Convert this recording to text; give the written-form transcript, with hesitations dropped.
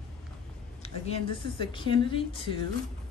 Again, this is the Kennedy 2.